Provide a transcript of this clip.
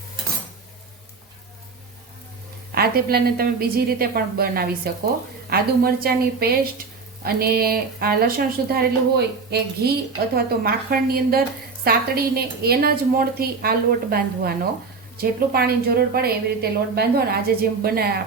આ થેપલાને તમે બીજી રીતે પણ બનાવી શકો. આદુ મરચાંની પેસ્ટ અને આ લસણ સુધારેલું હોય એ ઘી અથવા તો માખણની અંદર સાતડીને એના જ મોણથી આ લોટ બાંધવાનો. જેટલું પાણી જરૂર પડે એવી રીતે લોટ બાંધવાનો. આજે જેમ.